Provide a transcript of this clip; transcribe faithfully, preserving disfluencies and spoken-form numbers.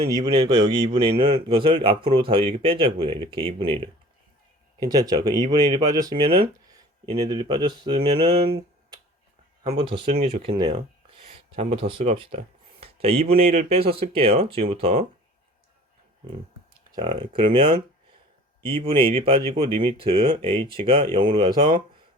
이분의 일과 여기 이분의 일은 것을 앞으로 다 이렇게 빼자고요. 이렇게 이분의 일을. 괜찮죠? 그럼 이분의 일이 빠졌으면은 얘네들이 빠졌으면은 한 번 더 쓰는 게 좋겠네요. 자, 한 번 더 쓰고 합시다. 자, 이분의 일을 빼서 쓸게요. 지금부터. 음. 자, 그러면 이분의 일이 빠지고 limit h가 영으로 가서.